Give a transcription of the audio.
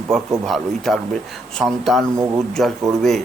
সম্পর্ক ভালোই থাকবে, সন্তান মুখ উজ্জ্বল করবে।